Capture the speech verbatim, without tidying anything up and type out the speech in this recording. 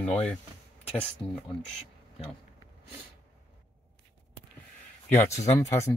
Neu testen und ja. Ja, zusammenfassend.